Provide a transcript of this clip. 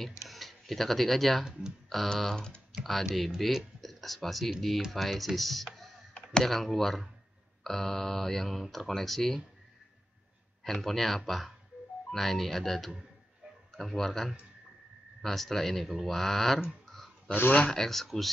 Kita ketik aja ADB spasi devices, dia akan keluar yang terkoneksi handphonenya apa. Nah, ini ada tuh, kan keluar kan. Nah, setelah ini keluar, barulah eksekusi.